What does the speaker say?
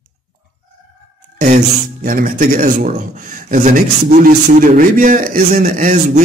As، يعني محتاجة as وراها. The next بيقول لي Saudi Arabia isn't as well.